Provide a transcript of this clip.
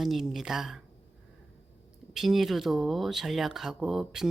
입니다. 비닐로도 절약하고.